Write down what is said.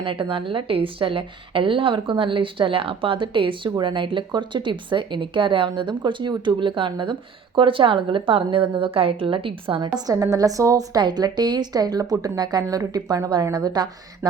നല്ല ടേസ്റ്റ് അല്ലേ, എല്ലാവർക്കും നല്ല ഇഷ്ടമല്ലേ. അപ്പോൾ അത് ടേസ്റ്റ് കൂടാനായിട്ടുള്ള കുറച്ച് ടിപ്സ് എനിക്കറിയാവുന്നതും കുറച്ച് യൂട്യൂബിൽ കാണുന്നതും കുറച്ച് ആളുകൾ പറഞ്ഞു തന്നതൊക്കെ ആയിട്ടുള്ള ടിപ്സാണ്. ഫസ്റ്റ് തന്നെ നല്ല സോഫ്റ്റ് ആയിട്ടുള്ള ടേസ്റ്റ് ആയിട്ടുള്ള പുട്ടുണ്ടാക്കാനുള്ള ഒരു ടിപ്പാണ് പറയണത് കേട്ടോ.